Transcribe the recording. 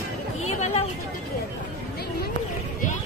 ये वाला उधर।